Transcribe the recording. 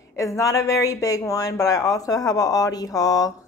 It's not a very big one, but I also have an Aldi haul.